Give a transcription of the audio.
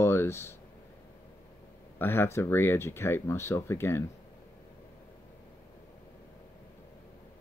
I have to re-educate myself again.